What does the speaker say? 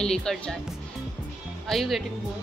लेकर जाए। Are you getting bored?